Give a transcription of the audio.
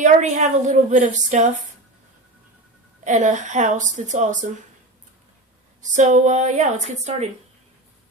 We already have a little bit of stuff and a house that's awesome. So, yeah, let's get started.